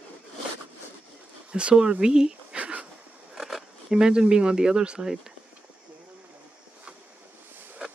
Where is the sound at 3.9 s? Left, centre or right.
Centre.